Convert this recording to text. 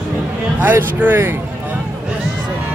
Ice cream.